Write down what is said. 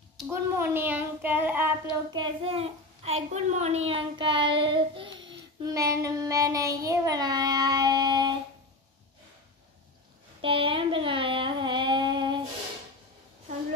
Good morning uncle, आप लोग कैसे हैं? Good morning uncle, मैंने ये बनाया है, ट्रेन बनाया है। हम।